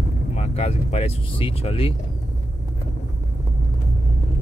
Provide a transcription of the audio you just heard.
Uma casa que parece um sítio ali.